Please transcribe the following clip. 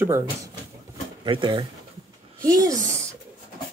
Burns. Right there. He's.